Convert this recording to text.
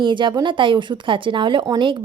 নিয়ে যাবো না, তাই ওষুধ খাচ্ছে, না হলে অনেক।